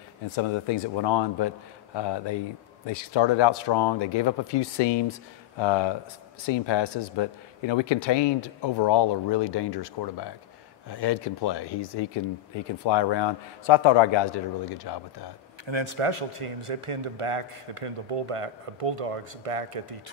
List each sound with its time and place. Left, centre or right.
0.4 s speech: left
15.6 s speech: right